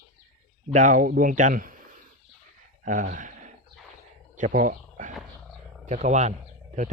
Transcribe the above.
ดาวดวงจันทร์ เฉพาะ จักรวาลแ